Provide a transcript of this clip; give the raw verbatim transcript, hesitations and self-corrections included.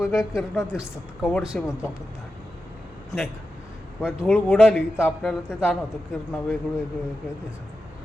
वेगळे किरणं दिसतात, कवडसे म्हणतो आपण त्या, नाही का? किंवा धूळ उडाली तर आपल्याला ते जाणवतं, किरणं वेगवेगळे वेगळे दिसतात.